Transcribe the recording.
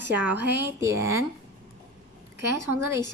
小黑点，OK，从这里。